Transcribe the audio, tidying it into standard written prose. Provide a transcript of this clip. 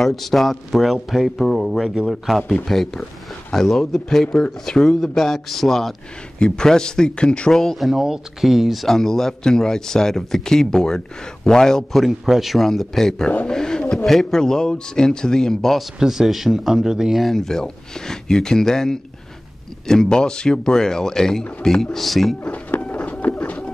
Cardstock, braille paper, or regular copy paper. I load the paper through the back slot. You press the Control and Alt keys on the left and right side of the keyboard while putting pressure on the paper. The paper loads into the embossed position under the anvil. You can then emboss your braille A, B, C.